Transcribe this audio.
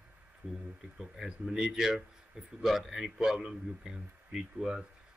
through TikTok Ads Manager. If you got any problem, you can reach to us.